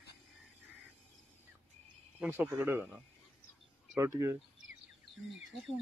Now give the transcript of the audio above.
कौन सा पकड़े था ना? छोटी।